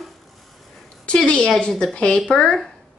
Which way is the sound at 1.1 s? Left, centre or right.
Left.